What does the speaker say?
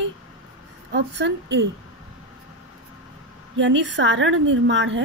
Option A यानी सारण निर्माण है।